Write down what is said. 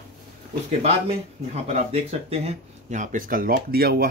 उसके बाद में यहाँ पर आप देख सकते हैं, यहाँ पे इसका लॉक दिया हुआ।